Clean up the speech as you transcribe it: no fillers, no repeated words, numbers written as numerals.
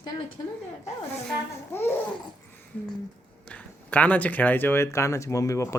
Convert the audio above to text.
त्यांना खेळू द्या, काय होतं? कानाचे खेळायच्या वयात कानाचे मम्मी पप्पा.